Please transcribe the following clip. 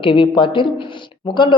KV Patil, ಮುಖಂಡ.